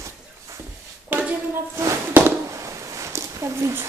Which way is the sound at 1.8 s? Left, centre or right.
Right.